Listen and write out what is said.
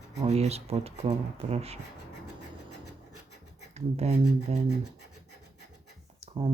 O, jest podkowa, proszę. Ben, Ben.